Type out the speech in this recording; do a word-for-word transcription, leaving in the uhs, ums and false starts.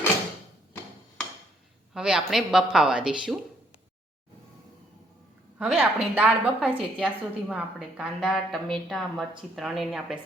હવે આપણે બફાવા દઈશું. હવે આપણી દાળ બફાય છે ત્યાં સુધીમાં આપણે કાંદા, ટમેટાં, મરચી ત્રણેયને આપણે.